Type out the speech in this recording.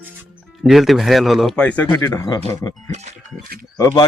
ଜୁଏଲ ତି ଭାଇରାଲ ହલો। ପଇସା କୋଟି।